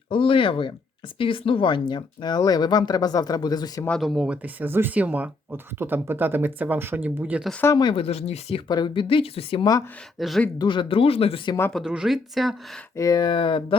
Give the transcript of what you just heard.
Леви. Співіснування. Леви, вам треба завтра буде з усіма домовитися. З усіма. От хто там питатиметься вам що-небудь, то саме, ви повинні всіх переубідити, з усіма жити дуже дружно, з усіма подружитися. Да.